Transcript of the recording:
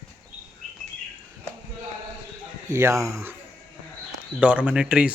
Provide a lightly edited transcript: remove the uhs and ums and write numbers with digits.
या डॉर्मेटरीज.